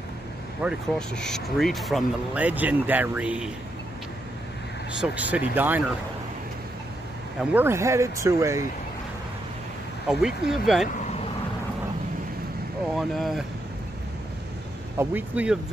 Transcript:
Right across the street from the legendary Silk City Diner. And we're headed to a weekly event on a weekly event.